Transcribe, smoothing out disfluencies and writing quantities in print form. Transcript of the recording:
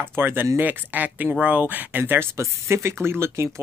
For the next acting role, and they're specifically looking for